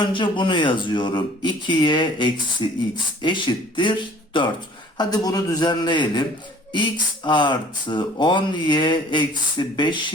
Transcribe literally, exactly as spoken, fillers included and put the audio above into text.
Önce bunu yazıyorum. iki y eksi x eşittir dört. Hadi bunu düzenleyelim. X artı on y eksi beş.